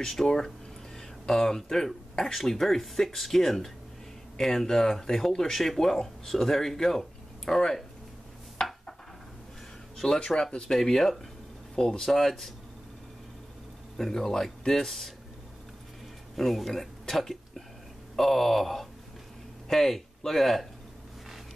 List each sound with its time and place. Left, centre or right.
0.0 s speech: centre
8.6 s dishes: centre
9.9 s speech: centre
11.8 s speech: centre
12.1 s speech: centre
13.9 s speech: centre
16.3 s speech: centre
17.1 s a sound: centre
18.1 s speech: centre